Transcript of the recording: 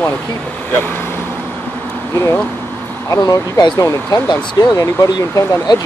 Want to keep it. Yep. You know, I don't know. You guys don't intend on scaring anybody. You intend on educating.